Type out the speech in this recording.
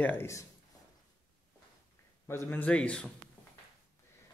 Reais. Mais ou menos é isso.